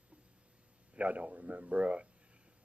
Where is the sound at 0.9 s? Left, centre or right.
Right.